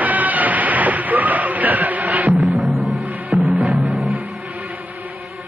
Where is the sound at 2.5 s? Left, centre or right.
Centre.